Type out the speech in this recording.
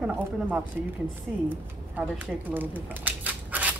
I'm going to open them up so you can see how they're shaped a little differently.